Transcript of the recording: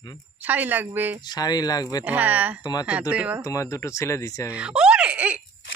শাড়ি লাগবে। শাড়ি লাগবে তোমার। তোমার তো হ্যাঁ, হ্যাঁ, দুটো, তোমার দুটো ছেলে দিছি আমি। ওরে।